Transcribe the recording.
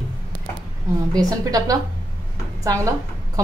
बेसन पीठ आपलं चांगलं.